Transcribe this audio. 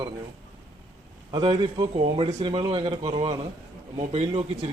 പറഞ്ഞു. അതായത് ഇപ്പോൾ കോമഡി സിനിമകൾ ഭയങ്കര കുറവാണ്, മൊബൈലിൽ നോക്കി.